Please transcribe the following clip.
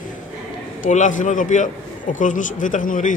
Πολλά θέματα τα οποία ο κόσμος δεν τα γνωρίζει.